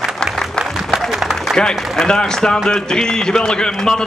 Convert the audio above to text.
Kijk, en daar staan de drie geweldige mannen.